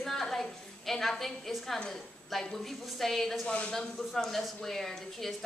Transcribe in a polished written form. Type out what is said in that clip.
Not like, and I think it's kind of like when people say that's where all the dumb people from, that's where the kids